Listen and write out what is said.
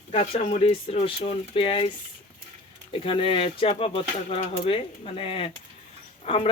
কাঁচামরিচ, রসুন, পেঁয়াজ, এখানে চাপা ভর্তা করা হবে। মানে আমরা।